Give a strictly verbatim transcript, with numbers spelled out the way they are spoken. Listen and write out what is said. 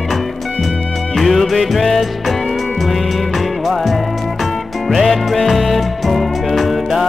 You'll be dressed in gleaming white, red, red polka dots.